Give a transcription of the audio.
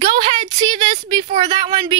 Go ahead, see this before that one.